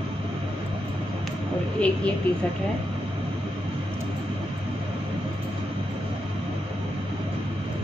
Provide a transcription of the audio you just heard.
और एक ये टी शर्ट है।